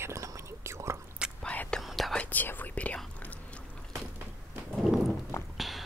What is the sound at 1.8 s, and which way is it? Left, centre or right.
Whispering, centre.